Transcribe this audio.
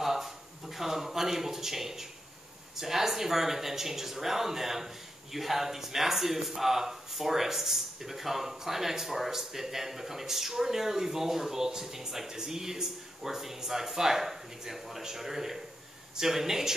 become unable to change. So as the environment then changes around them, you have these massive forests that become climax forests that then become extraordinarily vulnerable to things like disease or things like fire, in the example that I showed earlier. So in nature,